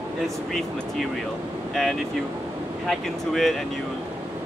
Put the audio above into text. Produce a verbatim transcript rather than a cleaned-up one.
It's reef material, and if you hack into it and you